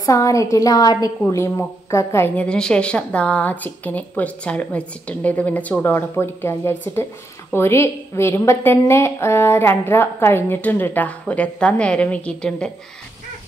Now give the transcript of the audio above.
അവസാനമായിട്ട് എല്ലാവരുടെയും കുളിയും ഒക്കെ കഴിഞ്ഞതിന് ശേഷം ദാ ചിക്കന് പൊരിച്ചാൽ വെച്ചിട്ടുണ്ട്. ഇത് പിന്നെ ചൂടോടെ പൊരിക്കാൻ വിചാരിച്ചിട്ട് ഒരു വരുമ്പോൾ തന്നെ 2:30 കഴിഞ്ഞിട്ടുണ്ട് കേട്ടോ. ഒരെത്താൻ നേരം വൈകിട്ടുണ്ട്.